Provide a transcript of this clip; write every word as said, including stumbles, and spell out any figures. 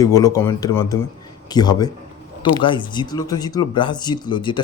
বলো কমেন্টের মাধ্যমে কি হবে। তো গাইস, জিতলো তো জিতলো, ব্রাশ জিতলো, যেটা।